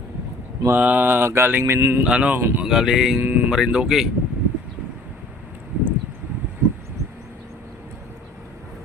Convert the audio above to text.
Galing Marinduque.